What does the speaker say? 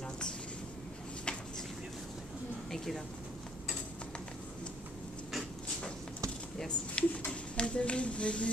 Notes. Thank you, though. Yes. Has there been